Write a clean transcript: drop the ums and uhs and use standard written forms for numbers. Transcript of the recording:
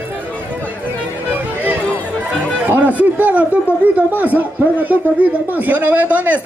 Ahora sí, pégate un poquito más, pégate un poquito más. Yo no veo dónde está.